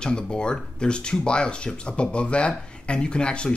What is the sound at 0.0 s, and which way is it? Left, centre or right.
Speech, centre.